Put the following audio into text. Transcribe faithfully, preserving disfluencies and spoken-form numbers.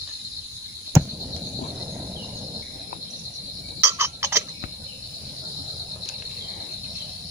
(no speech)